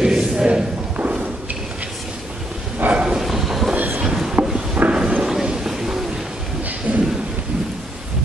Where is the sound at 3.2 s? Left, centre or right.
Centre.